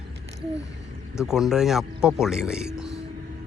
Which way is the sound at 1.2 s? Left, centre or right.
Centre.